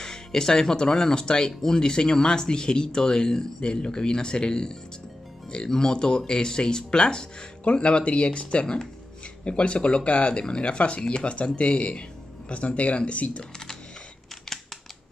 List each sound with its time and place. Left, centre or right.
0.0 s speech: centre
3.6 s speech: left
7.6 s speech: left
10.5 s speech: left